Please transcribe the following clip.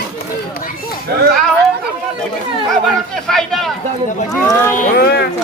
তা হোক, আপনাদেরকে কথা বাড়াতে চাই না।